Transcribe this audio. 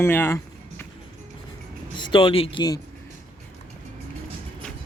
Stoliki.